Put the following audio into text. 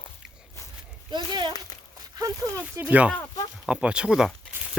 여기 한 통의 집이 야. 있다, 아빠? 아빠 최고다.